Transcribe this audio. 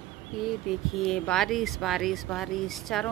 ये देखिए बारिश बारिश बारिश चारों।